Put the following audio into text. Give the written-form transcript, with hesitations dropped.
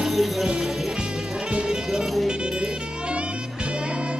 Happy birthday. It's Anthony's birthday today.